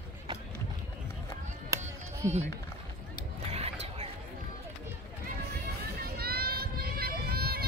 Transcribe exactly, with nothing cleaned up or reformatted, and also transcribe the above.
They're on to her.